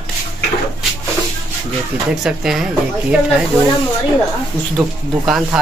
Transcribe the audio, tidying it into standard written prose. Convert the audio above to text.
जो कि देख सकते हैं ये गेट है जो उस दुकान था।